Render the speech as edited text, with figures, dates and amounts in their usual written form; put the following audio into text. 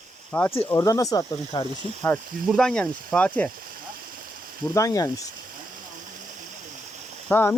Fatih, oradan nasıl atladın kardeşim? Ha, biz buradan gelmiştik Fatih. Buradan gelmiştik. Tamam.